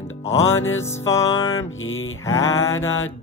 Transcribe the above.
On his farm he had a